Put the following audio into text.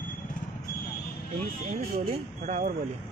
English बोलिए, थोड़ा और बोलिए।